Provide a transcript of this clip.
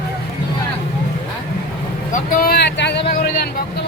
ভক্ত বাবা, চা সেবা করে যান ভক্ত।